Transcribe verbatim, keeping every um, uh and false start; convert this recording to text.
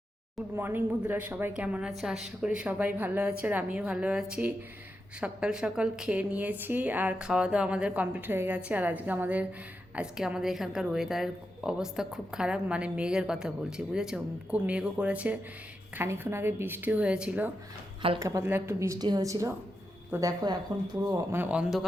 Good morning বন্ধুরা, সবাই কেমন আছে? আশা করি সবাই ভালো আছে আর আমিও ভালো আছি। সকাল সকাল খেয়ে নিয়েছি আর খাওয়া দাওয়া আমাদের কমপ্লিট হয়ে গেছে। আর আজকে আমাদের আজকে আমাদের এখানকার ওয়েদারের অবস্থা খুব খারাপ, মানে মেঘের কথা বলছি, বুঝেছো? খুব মেঘও করেছে, খানিকক্ষণ আগে বৃষ্টি হয়েছিল, হালকা পাতলা একটু বৃষ্টি হয়েছিল। তো দেখো এখন পুরো মানে অন্ধকার।